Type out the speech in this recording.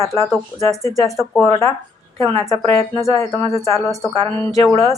घातला तो जास्तीत जास्त कोरडा ठेवण्याचा प्रयत्न जो आहे तो माझा चालू असतो, कारण जेवढं.